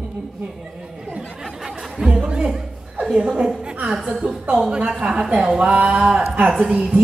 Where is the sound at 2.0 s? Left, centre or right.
Right.